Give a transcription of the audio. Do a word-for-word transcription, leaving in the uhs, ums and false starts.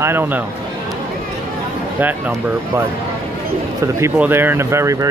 I don't know that number, but for the people there in the very, very